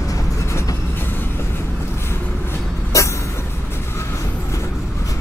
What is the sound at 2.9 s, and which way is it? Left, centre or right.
Vehicle, left.